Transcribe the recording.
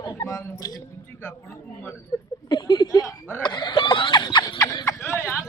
பிடிச்சி குஞ்சிக்கா கொடுக்க மாட்டேங்குது. வர்றேன்.